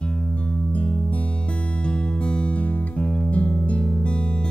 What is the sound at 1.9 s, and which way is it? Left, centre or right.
Music, left.